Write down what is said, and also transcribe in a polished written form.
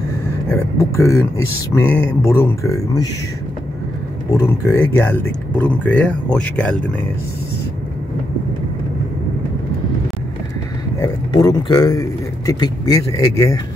Evet, bu köyün ismi Burunköy'müş. Burunköy'e geldik. Burunköy'e hoş geldiniz. Evet, Burunköy tipik bir Ege.